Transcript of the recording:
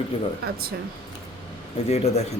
বিক্রি করে। আচ্ছা, এই যে এটা দেখেন।